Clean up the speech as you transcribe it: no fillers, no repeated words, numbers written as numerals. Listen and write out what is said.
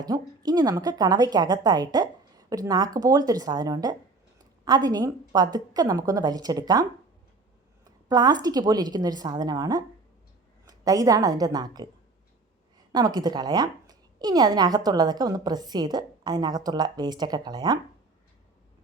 ഇനി നമുക്ക് കണവയ്ക്കകത്തായിട്ട് ഒരു നാക്ക് പോലത്തെ ഒരു സാധനമുണ്ട്. അതിനെയും പതുക്കെ നമുക്കൊന്ന് വലിച്ചെടുക്കാം. പ്ലാസ്റ്റിക് പോലെ ഇരിക്കുന്നൊരു സാധനമാണ്. ഇതാണ് അതിന്റെ നാക്ക്. നമുക്കിത് കളയാം. ഇനി അതിനകത്തുള്ളതൊക്കെ ഒന്ന് പ്രസ് ചെയ്ത് അതിനകത്തുള്ള വേസ്റ്റൊക്കെ കളയാം.